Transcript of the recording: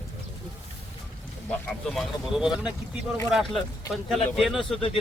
आमचं मागणं बरोबर आहे. लग्न किती बरोबर असलं पण त्याला देणं सुद्धा.